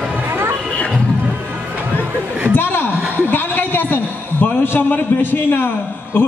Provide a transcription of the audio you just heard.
যারা গান গাইতে আছেন, বয়স আমার বেশি না।